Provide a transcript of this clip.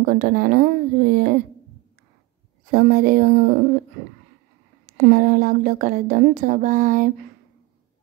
అనుకుంటున్నాను. సో మరి మరో వ్లాగ్లో కలుద్దాం. So bye.